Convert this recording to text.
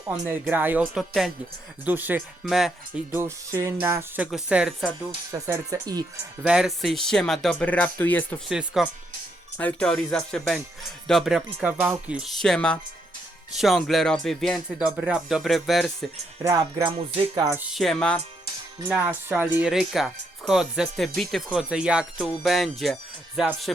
One grają to tętni z duszy me i duszy naszego serca, dusza, serce i wersy. Siema, dobry rap, tu jest to wszystko. A Wiktorii zawsze będzie dobry rap i kawałki, siema. Ciągle robię więcej, dobry rap, dobre wersy. Rap, gra muzyka, siema. Nasza liryka. Wchodzę w te bity, wchodzę jak tu będzie. Zawsze.